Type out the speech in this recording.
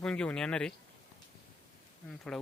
पण घेऊन येणार आहे. थोडा.